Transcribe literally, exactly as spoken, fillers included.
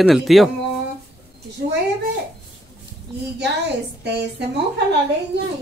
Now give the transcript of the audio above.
El tío. Como llueve y ya este se moja la leña.